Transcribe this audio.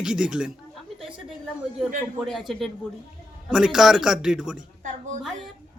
কি দেখলেন? আমি তো এসে দেখলাম ওই যে ওরকম পড়ে আছে ডেড বডি। মানে কার কার ডেড বডি? ভাইয়ের।